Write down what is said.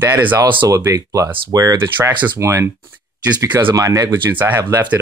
That is also a big plus, where the Traxxas one, just because of my negligence, I have left it